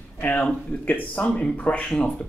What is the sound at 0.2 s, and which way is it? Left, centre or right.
A man's voice, left.